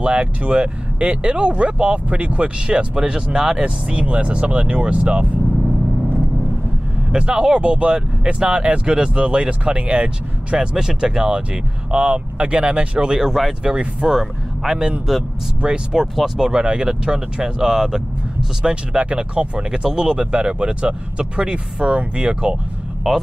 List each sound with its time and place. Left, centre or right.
0.0 s speech: right
3.0 s speech: centre
3.6 s speech: right
7.1 s speech: right
13.3 s speech: centre
15.6 s speech: right
19.7 s speech: centre